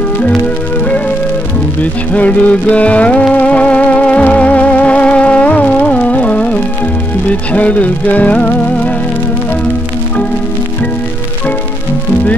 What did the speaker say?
बिछड़ गया, बिछड़ गया।